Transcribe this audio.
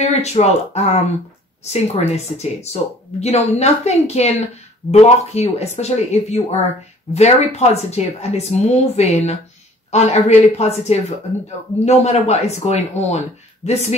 Spiritual synchronicity. So, you know, nothing can block you, especially if you are very positive and it's moving on a really positive, no matter what is going on. This week.